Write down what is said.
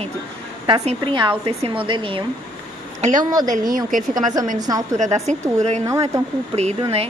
Tá sempre em alta esse modelinho. Ele é um modelinho que ele fica mais ou menos na altura da cintura, ele não é tão comprido, né?